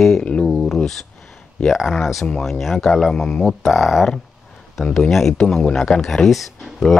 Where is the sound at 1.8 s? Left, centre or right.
Centre.